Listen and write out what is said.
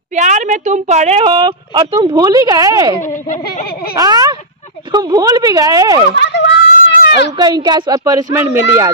प्यार में तुम पड़े हो और तुम भूल ही गए। हाँ, तुम भूल भी गए। और उनका इनका पनिशमेंट मिली आज।